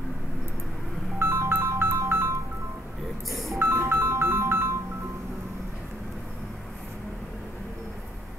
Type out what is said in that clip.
X.